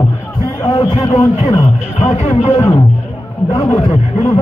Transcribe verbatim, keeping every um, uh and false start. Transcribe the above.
T L T Donkina, Hakim Bello, Dangote.